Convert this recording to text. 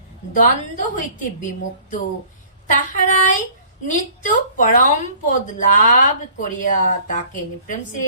দ্বন্দ্ব হইতে বিমুক্ত, তাহারাই নিত্য পরম পদ লাভ করিয়া তাকে। প্রেম।